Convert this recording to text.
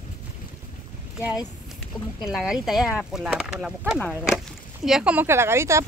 Ya es como que la garita ya por la bocana, ¿verdad? Ya es como que la garita.